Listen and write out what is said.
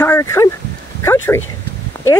Entire country.